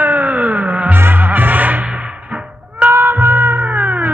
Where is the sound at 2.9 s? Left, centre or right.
Right.